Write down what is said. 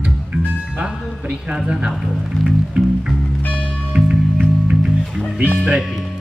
Pahdur prichádza na pole. Vystretý.